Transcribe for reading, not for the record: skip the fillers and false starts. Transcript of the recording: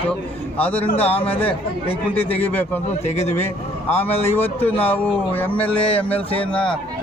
ಆದ್ದರಿಂದ ಆಮೇಲೆ ಈ ಕುಂಟೆ ತೆಗಿಬೇಕು ಅಂತ ತೆಗೆದ್ವಿ. ಆಮೇಲೆ ಇವತ್ತು ನಾವು MLA MLCಯನ್ನು.